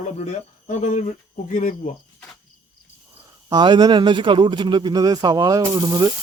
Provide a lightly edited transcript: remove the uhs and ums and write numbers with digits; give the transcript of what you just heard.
Upload ചെയ്യുക. നമുക്കതിന് കുക്കിങ്ങിലേക്ക് പോവാം. ആദ്യം തന്നെ എണ്ണ വെച്ച് കടുക് പൊട്ടിച്ചിട്ടുണ്ട്. പിന്നെ അത് സവാള ഇടുന്നത്.